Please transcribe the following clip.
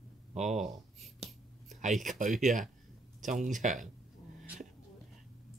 哦，係佢啊，中場。